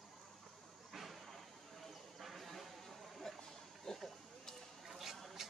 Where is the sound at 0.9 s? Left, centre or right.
Centre.